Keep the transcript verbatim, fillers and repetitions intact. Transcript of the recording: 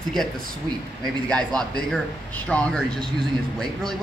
to get the sweep. Maybe the guy's a lot bigger, stronger, he's just using his weight really well.